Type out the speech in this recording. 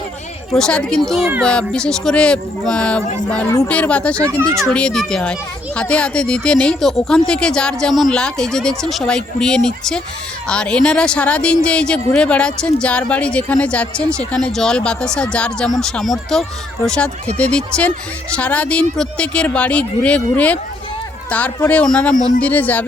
প্রসাদ কিন্তু বিশেষ করে লুটের বাতাসা কিন্তু ছড়িয়ে দিতে হয়, হাতে হাতে দিতে নেই। তো ওখান থেকে যার যেমন লাখ, এই যে দেখছেন সবাই কুড়িয়ে নিচ্ছে। আর এনারা সারাদিন যে এই যে ঘুরে বেড়াচ্ছেন, যার বাড়ি যেখানে যাচ্ছেন সেখানে জল বাতাসা যার যেমন সামর্থ্য প্রসাদ খেতে দিচ্ছেন। সারাদিন প্রত্যেকের বাড়ি ঘুরে ঘুরে তারপরে ওনারা মন্দিরে যাবে।